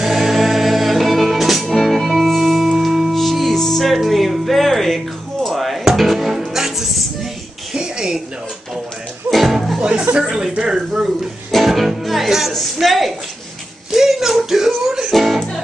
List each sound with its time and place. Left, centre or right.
0.0 s music: centre
7.7 s a sound: centre
9.3 s music: centre
9.8 s music: right
10.5 s speech: right
11.5 s music: centre
12.8 s a woman's voice: centre
13.9 s a sound: centre
15.0 s music: centre